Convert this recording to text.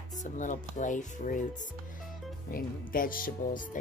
Some little play fruits and vegetables.